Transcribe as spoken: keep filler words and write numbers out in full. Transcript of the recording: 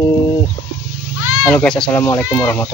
Halo guys, assalamualaikum warahmatullahi.